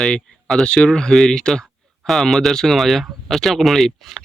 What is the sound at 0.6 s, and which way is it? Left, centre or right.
Speech, left.